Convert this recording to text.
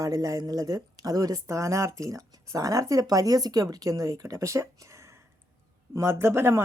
പാടില്ല എന്നുള്ളത്. അതൊരു സ്ഥാനാർത്ഥിനെ പരിഹസിക്കുകയോ പിടിക്കുകയോ ആയിക്കോട്ടെ, പക്ഷെ മതപരമായ.